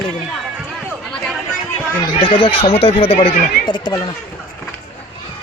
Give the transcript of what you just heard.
কিন্তু দেখা যাক সমতায় ফেরাতে পারে কিনা। দেখতে পারলো না।